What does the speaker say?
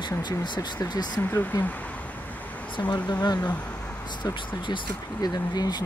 1942 zamordowano 141 więźniów.